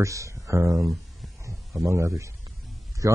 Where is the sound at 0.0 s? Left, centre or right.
Right.